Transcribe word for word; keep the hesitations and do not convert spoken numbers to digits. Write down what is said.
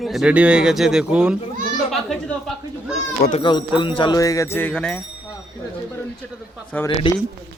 Ready হয়ে গেছে, দেখুন পতাকা উত্তোলন চালু হয়ে গেছে এখানে, সব রেডি।